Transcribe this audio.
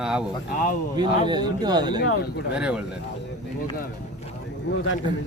ఆవు. ఇంటి వదలే, వేరే వాళ్ళది.